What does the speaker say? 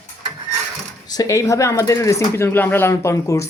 So এইভাবে আমাদের racing পিজনগুলো আমরা লালন পালন করছি।